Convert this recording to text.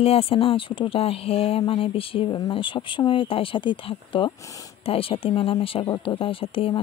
আছে না ছোটোটা, হ্যাঁ মানে বেশি মানে সব সময় তার সাথেই থাকতো, তার সাথে মেলামেশা করতো, তার সাথে।